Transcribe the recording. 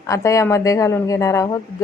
आता यामध्ये घालून घेणार आहोत.